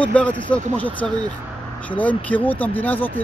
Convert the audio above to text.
בארץ ישראל כמו שצריך, שלא ימכרו את המדינה הזאת.